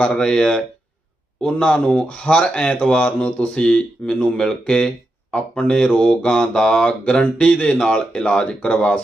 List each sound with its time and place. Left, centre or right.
0.0 s mantra: centre
1.4 s speech: centre
4.4 s mantra: centre
5.9 s speech: left
6.2 s mantra: centre
7.1 s speech: centre